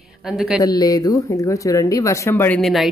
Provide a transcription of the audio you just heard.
అందుకని లేదు. ఇదిగో చూడండి, వర్షం పడింది నైట్.